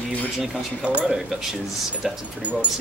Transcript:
She originally comes from Colorado, but she's adapted pretty well to